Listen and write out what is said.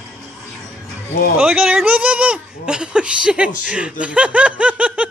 Whoa. Oh my god, Aaron, move, move, move! Oh shit. Oh shoot.